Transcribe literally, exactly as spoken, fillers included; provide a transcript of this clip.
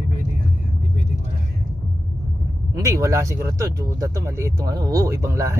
Hindi pwedeng ano yan. Hindi pwedeng wala yan. Hindi, wala siguro to. Juda to, maliit tong ano. Oo, ibang lahi.